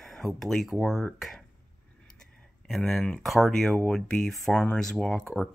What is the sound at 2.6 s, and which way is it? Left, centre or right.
Speech, centre.